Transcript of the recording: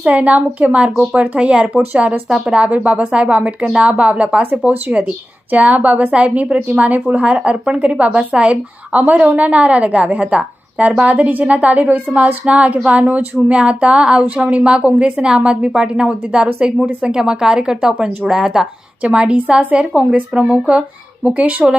શહેરના મુખ્ય માર્ગો પર થઈ એરપોર્ટ ચાર રસ્તા પર આવેલ બાબા સાહેબ આંબેડકરના બાવલા પાસે પહોંચી હતી, જ્યાં બાબા સાહેબની પ્રતિમાને ફુલહાર અર્પણ કરી બાબા સાહેબ અમર રહોના નારા લગાવ્યા હતા. ત્યારબાદ ડીજેના તાલે રોહિત સમાજના આગેવાનો ઝૂમ્યા હતા. આ ઉજવણીમાં કોંગ્રેસ અને આમ આદમી પાર્ટીના હોદ્દેદારો સહિત મોટી સંખ્યામાં કાર્યકર્તાઓ પણ જોડાયા હતા, જેમાં ડીસા શહેર કોંગ્રેસ પ્રમુખ મુકેશ સોલંકી.